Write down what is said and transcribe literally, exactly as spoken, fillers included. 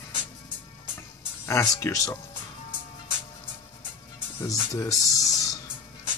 Ask yourself, is this